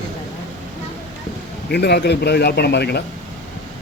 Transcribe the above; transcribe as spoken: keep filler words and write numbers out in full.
நீண்ட நாட்களுக்கு பிறகு யாழ்ப்பாணம் வாரீங்களா?